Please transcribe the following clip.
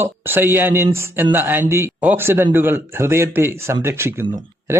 സയാനിൻസ് എന്ന ആന്റി ഓക്സിഡന്റുകൾ ഹൃദയത്തെ സംരക്ഷിക്കുന്നു.